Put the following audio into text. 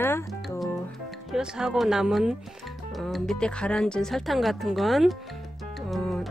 또 효소하고 남은 밑에 가라앉은 설탕 같은 건.